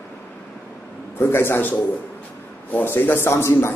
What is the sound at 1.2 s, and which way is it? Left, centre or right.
A man's voice, left.